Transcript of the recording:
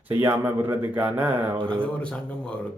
செய்யாமல் விடுறதுக்கான ஒரு சங்கம் ஒரு.